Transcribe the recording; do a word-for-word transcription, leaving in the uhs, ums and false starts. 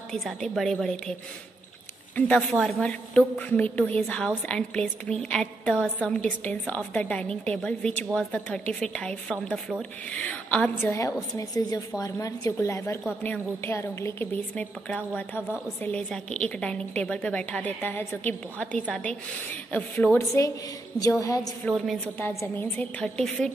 ही ज़्यादा बड़े बड़े थे। The farmer took me to his house and placed me at the some distance of the dining table, which was the thirty feet high from the floor. अब जो है उसमें से जो फार्मर जो गुलाइवर को अपने अंगूठे और उंगली के बीच में पकड़ा हुआ था, वह उसे ले जाके एक डाइनिंग टेबल पे बैठा देता है, जो कि बहुत ही ज़्यादा फ्लोर से जो है, फ्लोर मीन्स होता है ज़मीन से, थर्टी फीट।